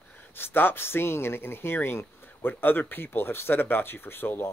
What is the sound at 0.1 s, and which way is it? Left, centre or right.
A man's voice, left.